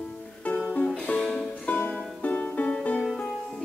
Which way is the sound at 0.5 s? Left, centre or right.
Left.